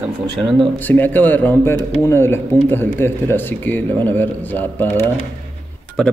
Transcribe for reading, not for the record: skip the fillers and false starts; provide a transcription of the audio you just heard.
Están funcionando. Se me acaba de romper una de las puntas del tester, así que la van a ver zapada. Para